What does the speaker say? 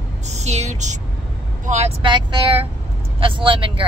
Huge pots back there. That's lemongrass.